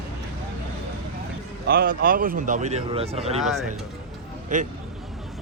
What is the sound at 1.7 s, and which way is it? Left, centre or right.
Speech, right.